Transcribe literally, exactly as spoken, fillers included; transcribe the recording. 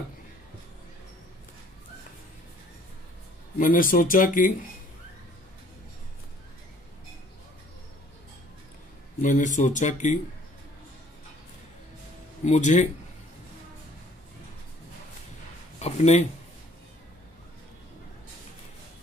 मैंने सोचा कि मैंने सोचा कि मुझे अपने।